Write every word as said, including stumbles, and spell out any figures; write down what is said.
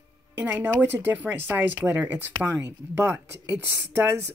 And I know it's a different size glitter. It's fine. But it does